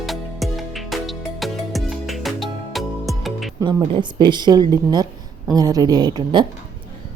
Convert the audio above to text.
നമ്മുടെ special dinner അങ്ങനെ ready ആയിട്ടുണ്ട്.